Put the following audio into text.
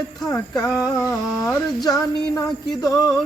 থাকার, জানি না কি দোষ।